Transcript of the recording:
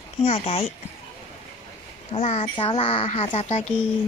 傾下偈。好啦，走啦，下集再見。